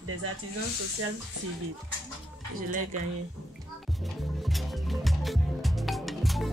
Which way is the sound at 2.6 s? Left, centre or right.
Right.